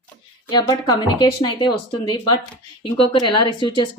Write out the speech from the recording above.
Yeah, but communication అయితే వస్తుంది. But ఇంకొకరు ఎలా రిసీవ్ చేసుకుంటారు.